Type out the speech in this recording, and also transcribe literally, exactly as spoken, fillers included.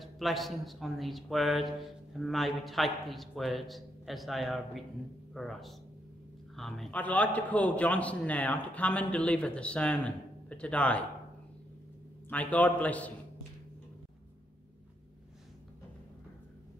Blessings on these words, and may we take these words as they are written for us. Amen. I'd like to call Johnson now to come and deliver the sermon for today. May God bless you.